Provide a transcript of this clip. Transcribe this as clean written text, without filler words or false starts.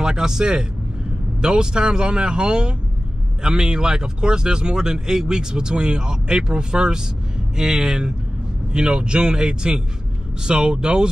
Like I said, those times I'm at home, I mean, like, of course, there's more than 8 weeks between April 1st and, you know, June 18th. So those